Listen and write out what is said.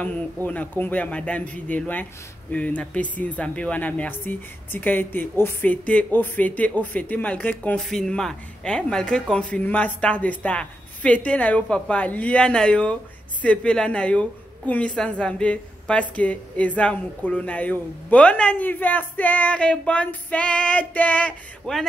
Oyo na nkombo ya Madame Vie de Loin, napesi Nzambe wana merci. Tika ete ofete, ofete, ofete malgré confinement, hein? Malgré confinement, star de star, fete na yo papa, lia na yo, sepela na yo, kumisa Nzambe parce que eza Mokolo na yo. Bon anniversaire et bonne fête wana.